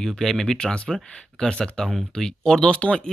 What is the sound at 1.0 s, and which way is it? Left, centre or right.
Speech, left.